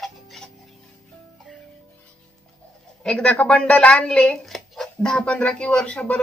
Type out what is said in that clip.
एकदा का बंडल आणले 10-15 की वर्षभर.